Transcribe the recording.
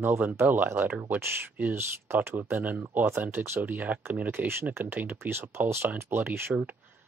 Melvin Belli letter, which is thought to have been an authentic Zodiac communication. It contained a piece of Paul Stine's bloody shirt.